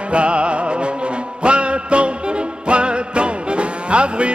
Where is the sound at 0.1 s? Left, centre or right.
Right.